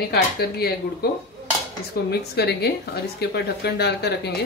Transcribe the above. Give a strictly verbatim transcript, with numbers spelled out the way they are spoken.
काट कर लिया है गुड़ को, इसको मिक्स करेंगे और इसके ऊपर ढक्कन डालकर रखेंगे।